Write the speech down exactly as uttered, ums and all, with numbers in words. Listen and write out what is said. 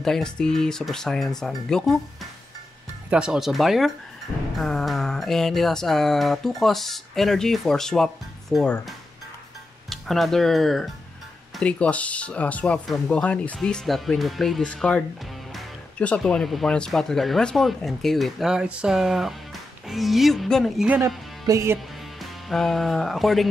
Dynasty Super Saiyan Son Goku. It has also barrier, uh, and it has a two cost energy for swap four. Another three cost uh, swap from Gohan is this, that when you play this card, choose up to one of your opponent's battle card in rest mode and K O it. Uh, it's uh, you gonna you gonna play it uh, according.